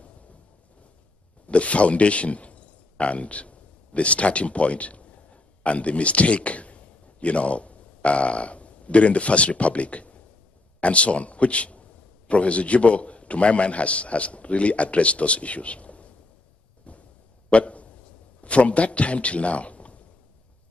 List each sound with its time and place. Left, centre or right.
1.5 s a man's voice: left
17.5 s a sound: left
18.4 s a man's voice: left